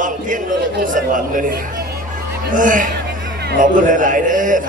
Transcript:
ร้องเพลงนกพงศกรมื้อนี้ เฮ้ย ขอบคุณหลายๆ เด้อคร